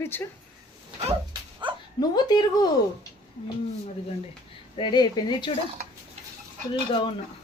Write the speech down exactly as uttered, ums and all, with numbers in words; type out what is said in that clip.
చూపించు. నువ్వు తిరుగు. మ్మ్, అదిగోండి, రెడీ అయిపోయింది. చూడు, ఫుల్ గౌన్.